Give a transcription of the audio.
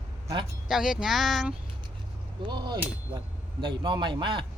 ฮะ เจ้าเฮ็ดหยัง โอ้ยว่าได้หน่อไม้มา